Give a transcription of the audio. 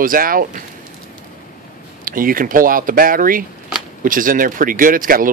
Goes out, and you can pull out the battery, which is in there pretty good. It's got a little